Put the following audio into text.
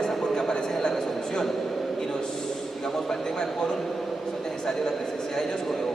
Porque aparecen en la resolución y nos, digamos, para el tema del quórum son necesarios la presencia de ellos. O